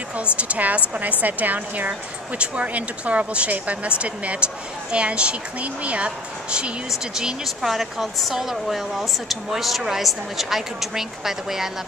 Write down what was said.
Cuticles to task when I sat down here, which were in deplorable shape, I must admit, and she cleaned me up. She used a genius product called Solar Oil also to moisturize them, which I could drink, by the way. I love.